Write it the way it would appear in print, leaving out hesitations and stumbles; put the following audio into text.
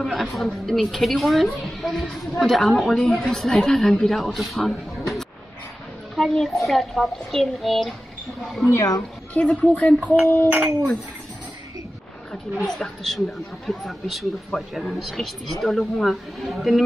Wir einfach in den Caddy rollen. Und der arme Olli muss leider dann wieder Auto fahren. Kann jetzt ja trotzdem reden. Ja. Käsekuchen, Prost! Gerade ich dachte schon, wir unsere Pizza, habe mich schon gefreut. Wir haben nämlich richtig dolle Hunger. Denn